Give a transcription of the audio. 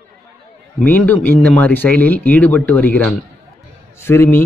மீண்டும் இந்த மாதிரி செயலில் ஈடுபட்டு வருகிறான். சிறுமி.